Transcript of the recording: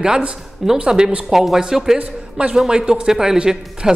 Não sabemos qual vai ser o preço, mas vamos aí torcer para a LG trazer.